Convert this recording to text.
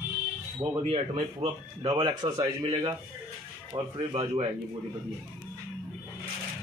बहुत बढ़िया आइटम है, पूरा double XL size मिलेगा और फिर बाजू आएगी पूरी बढ़िया।